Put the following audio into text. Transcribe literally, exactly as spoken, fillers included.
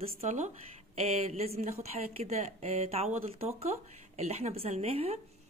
الصلاة آه لازم ناخد حاجة كده آه تعوض الطاقة اللي إحنا بذلناها.